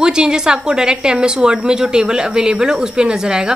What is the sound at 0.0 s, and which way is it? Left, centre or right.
A woman's voice, centre.